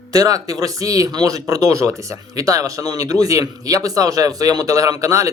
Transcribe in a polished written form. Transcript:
Теракти в Росії можуть продовжуватися. Вітаю вас, шановні друзі. Я писав вже в своєму телеграм-каналі.